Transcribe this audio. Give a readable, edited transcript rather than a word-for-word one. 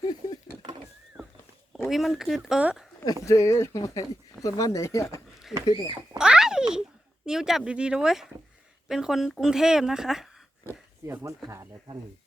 อุ้ยมันคือเออ เจ๊ทำไมคนบ้านไหนอ่ะคือเนี่ย นิ้วจับดีๆนะเว้ย เป็นคนกรุงเทพนะคะ เสียกมันขาดเลยทั้งนี้